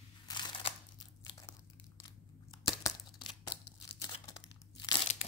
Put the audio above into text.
(no speech)